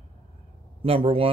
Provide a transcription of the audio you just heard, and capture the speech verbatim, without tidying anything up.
Number one.